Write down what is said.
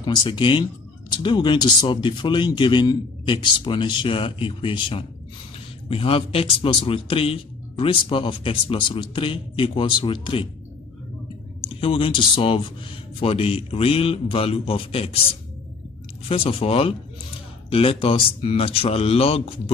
Once again, today we're going to solve the following given exponential equation. We have x plus root 3 raised power of x plus root 3 equals root 3. Here we're going to solve for the real value of x. First of all, let us natural log.